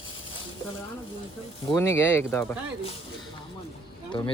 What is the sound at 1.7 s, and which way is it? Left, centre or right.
Speech, centre.